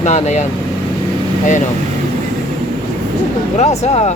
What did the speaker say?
Na yan. Ayan o. Grasa.